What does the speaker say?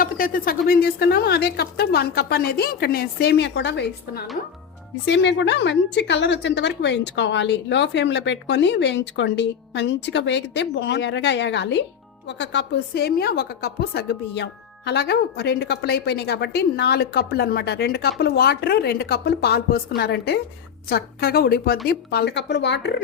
కప్పుతో అయితే సగ్గుబియ్యం తీసుకున్నాము, అదే కప్తో 1 కప్ అనేది ఇక్కడ నేను సేమియా కూడా వేయిస్తున్నాను. ఈ సేమియా కూడా మంచి కలర్ వచ్చేంత వరకు వేయించుకోవాలి. లో ఫ్లేమ్లో పెట్టుకొని వేయించుకోండి. మంచిగా వేగితే బాగా ఎర్రగా వేగాలి. 1 కప్పు సేమియా, 1 కప్పు సగ్గుబియ్యం. అలాగా 2 కప్పులు అయిపోయినాయి కాబట్టి 4 కప్పులు అనమాట. 2 కప్పులు వాటర్, 2 కప్పులు పాలు పోసుకున్నారంటే చక్కగా ఉడిపోద్ది. 2 కప్పులు వాటర్,